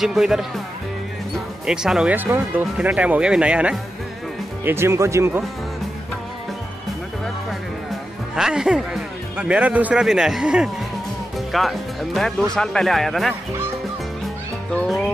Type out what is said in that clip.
Gym को इधर एक साल हो गया इसको, दो कितना टाइम हो गया अभी नया है ना ये जिम को। हाँ मेरा दूसरा दिन है का, मैं 2 साल पहले आया था ना, तो।